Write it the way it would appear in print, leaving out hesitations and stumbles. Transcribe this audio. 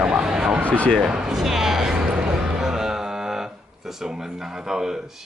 吧？好，谢谢。谢谢。这是我们拿到的。